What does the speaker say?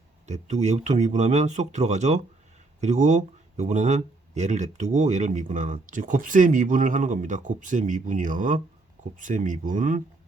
냅두고 얘부터 미분하면 쏙 들어가죠. 그리고 이번에는 얘를 냅두고 얘를 미분하는, 즉 곱셈 미분을 하는 겁니다. 곱셈 미분이요. 곱셈 미분.